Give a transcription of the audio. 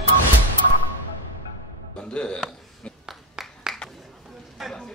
வந்து.